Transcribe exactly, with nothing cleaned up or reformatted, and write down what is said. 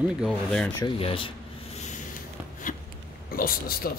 Let me go over there and show you guys. Most of the stuff.